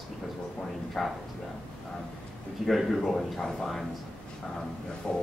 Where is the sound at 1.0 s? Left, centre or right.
Centre.